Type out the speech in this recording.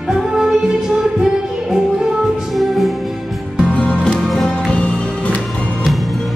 A wieczór taki uroczy.